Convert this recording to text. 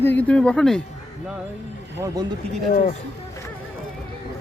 কি তুমি বসোনি? না, ওই আমার বন্ধুর টিকিট আছে।